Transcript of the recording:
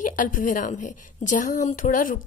अल्प विराम है, जहां हम थोड़ा रुकते।